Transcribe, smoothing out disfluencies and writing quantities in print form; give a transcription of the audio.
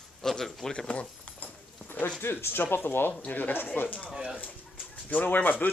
Oh, that would've kept going. Dude, just jump off the wall and you get an extra foot. Yeah. If you want to wear my boots.